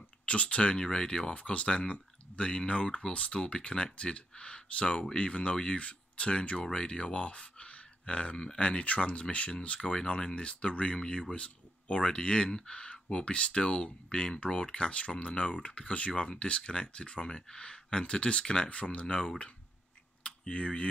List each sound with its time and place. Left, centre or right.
0.2 s speech: left
0.7 s speech: centre
6.6 s speech: centre
9.8 s speech: centre